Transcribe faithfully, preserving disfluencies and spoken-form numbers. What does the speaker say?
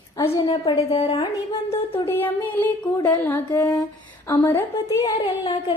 ಅಜನ ಪಡೆದ ರಾಣಿ ಬಂದು ತುಡಿಯ ಮೇಲೆ ಕೂಡಲಾಗ ಅಮರಪತಿಯರೆಲ್ಲ.